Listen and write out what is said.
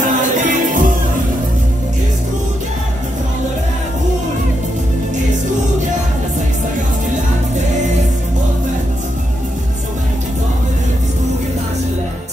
Vi bor i skogen, du kaller det bord. I skogen, sex er ganske lættis og fett. Så merker damer ut i skogen er så lett.